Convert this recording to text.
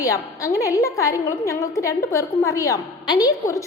അങ്ങനെ എല്ലാ കാര്യങ്ങളും ഞങ്ങൾക്ക് രണ്ടു പേർക്കും അറിയാം. അനിയെക്കുറിച്ച്.